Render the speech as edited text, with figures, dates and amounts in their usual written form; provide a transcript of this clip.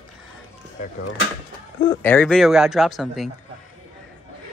Echo. Ooh, every video we gotta drop something.